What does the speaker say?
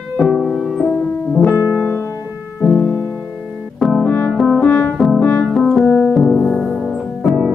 (no speech)